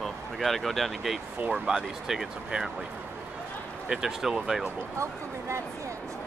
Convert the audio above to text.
We got to go down to gate 4 and buy these tickets apparently, if they're still available. Hopefully that's it.